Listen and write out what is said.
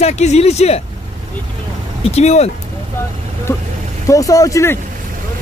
8 yilichi? 2010. 93lik.